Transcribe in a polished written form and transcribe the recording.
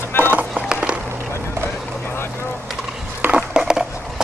Mouth.